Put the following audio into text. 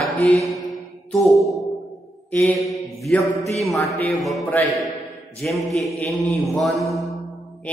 લાગે તો એ વ્યક્તિ માટે વપરાય, જેમ કે એની વન.